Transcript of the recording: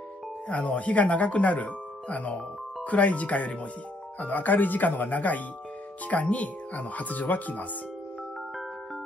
日が長くなる、暗い時間よりも、明るい時間の方が長い期間に、発情が来ます。